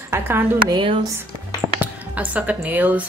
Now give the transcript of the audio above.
I can't do nails. I suck at nails.